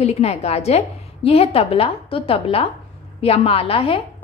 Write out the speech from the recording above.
लिखना है गाजर। ये है तबला, तो तबला या माला है।